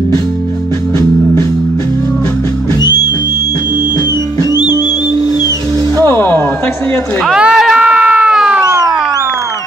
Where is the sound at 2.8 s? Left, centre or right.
Left.